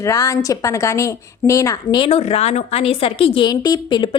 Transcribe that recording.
రా అని చెప్పాను కానీ నేను రాను అనేసరికి ఏంటి పిలుపు?